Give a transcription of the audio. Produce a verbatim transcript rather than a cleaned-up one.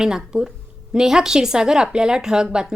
नागपूर, नेहा क्षीरसागर आपल्याला ठळक बातम्या.